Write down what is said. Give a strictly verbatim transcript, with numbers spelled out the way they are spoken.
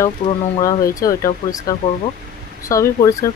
পুরো নোংরা হয়েছে, ওইটাও পরিষ্কার করব। সবই পরিষ্কার।